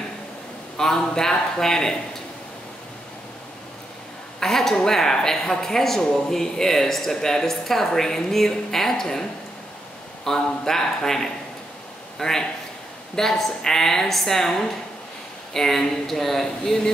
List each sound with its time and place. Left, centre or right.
0.7 s speech: centre
4.4 s speech: centre